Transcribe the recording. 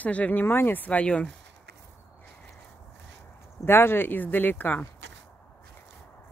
Же, внимание свое даже издалека.